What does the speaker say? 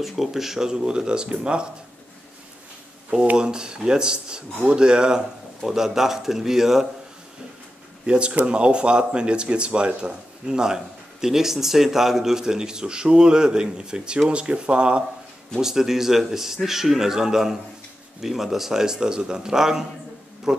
Endoskopisch, also wurde das gemacht. Und jetzt wurde er, oder dachten wir, jetzt können wir aufatmen, jetzt geht's weiter. Nein, die nächsten 10 Tage durfte er nicht zur Schule, wegen Infektionsgefahr, musste diese, es ist nicht Schiene, sondern wie man das heißt, also dann tragen.